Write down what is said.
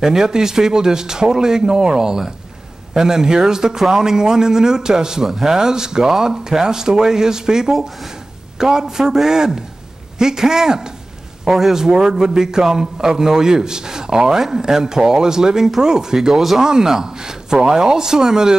And yet these people just totally ignore all that. And then here's the crowning one in the New Testament. Has God cast away his people? God forbid. He can't, or his word would become of no use. All right, and Paul is living proof. He goes on now. For I also am an